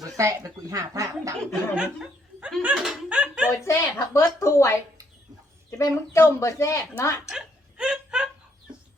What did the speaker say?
แตะไปกุยห้าผ้าต่ำ โบแซ่บผักเบิดถ้วย จะเป็นมึงจมบ่แซ่บเนาะ